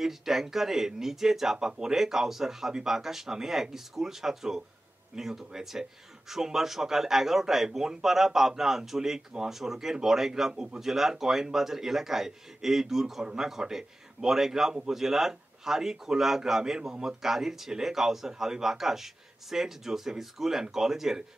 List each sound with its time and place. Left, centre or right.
0.0 s speech: centre
10.5 s a man's voice: centre
10.8 s speech: centre